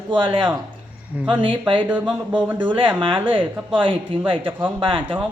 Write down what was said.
กว่าแล้ว เขาหนีไปโดยบ่มันดูแลหมาเลย เขาปล่อยให้ทิ้งไว้เจ้าของบ้านเจ้าของ